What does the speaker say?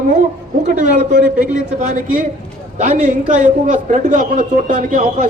కూకటి వేళతోనే పెగిలించడానికి, దాన్ని ఇంకా ఎక్కువగా స్ప్రెడ్ కాకుండా చూడటానికి అవకాశం.